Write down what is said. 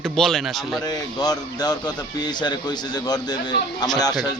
একটু বলেন আসলে। আমারে ঘর দেওয়ার কথা পিএসআরে কইছে যে ঘর দেবে, আমার আশ্বাস।